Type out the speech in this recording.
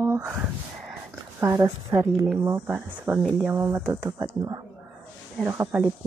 Para sa sarili mo, para sa pamilya mo, matutupad mo. Pero kapalit.